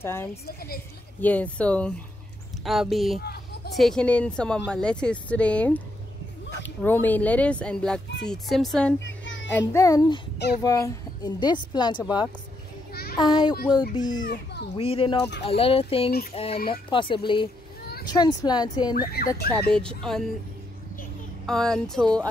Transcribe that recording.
Times. Yeah, so I'll be taking in some of my lettuce today, romaine lettuce and black seed Simpson. And then over in this planter box, I will be weeding up a lot of things and possibly transplanting the cabbage onto.